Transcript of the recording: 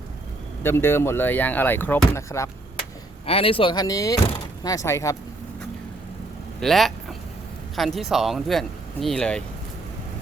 เดิมๆหมดเลยยางอะไหล่ครบนะครับ ในส่วนคันนี้น่าใช้ครับ และ คันที่2เพื่อนๆนี่เลย